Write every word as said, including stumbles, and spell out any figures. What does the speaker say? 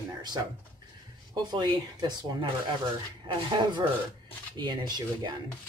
There. So hopefully this will never, ever, ever be an issue again.